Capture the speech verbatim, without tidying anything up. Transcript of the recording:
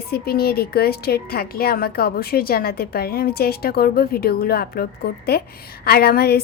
Recipe নিয়ে requested থাকলে আমাকে অবশ্যই জানাতে পারেন, আমি চেষ্টা করব ভিডিওগুলো আপলোড করতে। আর আমার।